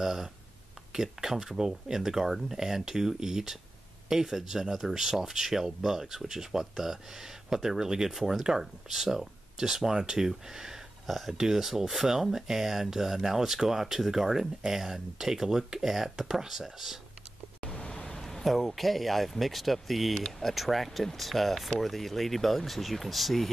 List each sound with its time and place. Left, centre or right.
0.0 s speech: centre
11.1 s speech: centre
17.6 s speech: centre